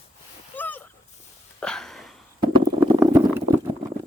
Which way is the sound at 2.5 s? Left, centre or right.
Centre.